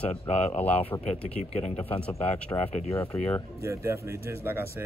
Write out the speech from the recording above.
That allow for Pitt to keep getting defensive backs drafted year after year? Yeah, definitely. Just like I said,